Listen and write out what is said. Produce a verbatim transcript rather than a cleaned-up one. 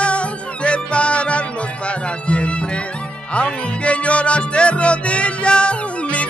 Separarnos para siempre, aunque lloras de rodillas, mi